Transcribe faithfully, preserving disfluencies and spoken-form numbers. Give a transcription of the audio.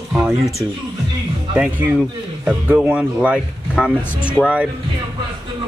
on YouTube. Thank you. Have a good one. Like, comment, subscribe.